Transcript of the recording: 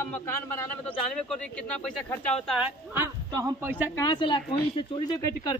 मकान बनाना में तो जानबे कर कितना पैसा खर्चा होता है। हाँ, तो हम पैसा कहाँ से ला, कहीं से चोरी डकैती कर।